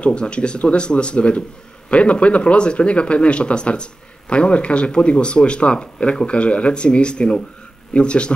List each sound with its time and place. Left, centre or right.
0.0 s speech: left